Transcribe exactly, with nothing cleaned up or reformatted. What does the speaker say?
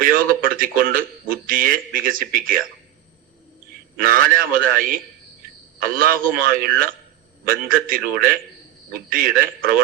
ഉപയോഗപ്പെടുത്തിക്കൊണ്ട് ബുദ്ധിയെ വികസിപ്പിക്കുക. നാലാമതായി അള്ളാഹുമായുള്ള ബന്ധത്തിലൂടെ ബുദ്ധിയുടെ പ്രവർ.